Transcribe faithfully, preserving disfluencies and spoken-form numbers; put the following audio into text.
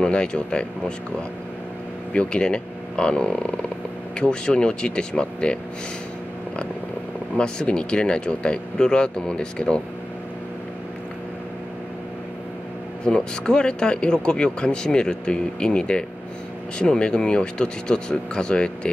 のない状態、もしくは病気でね、あの恐怖症に陥ってしまって、あのまっすぐに生きれない状態、いろいろあると思うんですけど、その救われた喜びをかみしめるという意味で、主の恵みを一つ一つ数えて。